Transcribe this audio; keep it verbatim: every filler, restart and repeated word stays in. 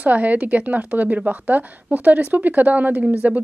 Sahəyə diqqətin artdığı bir vaxtda Muxtar Respublikada ana dilimizdə bu.